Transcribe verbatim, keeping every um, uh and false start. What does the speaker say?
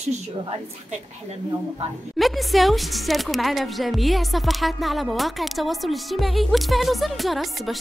نشجعوها لتحقيق احلامها ومطالبها. ما تنساوش تشتركوا معنا في جميع صفحاتنا على مواقع التواصل الاجتماعي وتفعلوا زر الجرس باش.